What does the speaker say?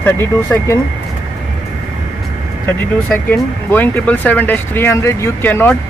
32 second, 32 second. Boeing 777-300, you cannot